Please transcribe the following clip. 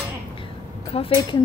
Coffee.